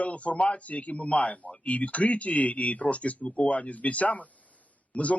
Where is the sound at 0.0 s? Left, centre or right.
Left.